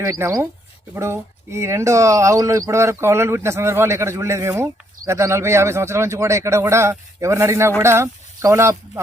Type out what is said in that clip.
పెట్టినాము. ఇప్పుడు ఈ రెండు ఆవులు ఇప్పటి వరకు కౌలలు పుట్టిన సందర్భాలు ఎక్కడ చూడలేదు మేము. గత 40-50 సంవత్సరాల నుంచి కూడా ఎక్కడ కూడా ఎవరిని అడిగినా కూడా కౌల.